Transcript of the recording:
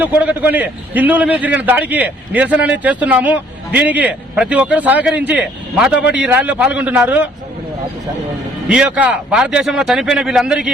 కూడగట్టుకొని హిందువుల మీద జరిగిన దాడికి నిరసన అనేది చేస్తున్నాము. దీనికి ప్రతి ఒక్కరూ సహకరించి మాతో పాటు ఈ ర్యాలీలో పాల్గొంటున్నారు. ఈ యొక్క భారతదేశంలో చనిపోయిన వీళ్ళందరికీ.